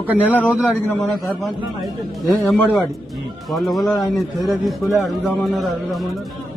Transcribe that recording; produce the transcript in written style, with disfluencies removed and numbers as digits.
ఒక నెల రోజులు అడిగిన మన సర్పంచ్ ఎంబడి వాడి వాళ్ళ వల్ల ఆయన చర్య తీసుకోలే, అడుగుదామన్నారు.